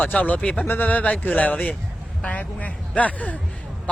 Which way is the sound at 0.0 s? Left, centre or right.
Centre.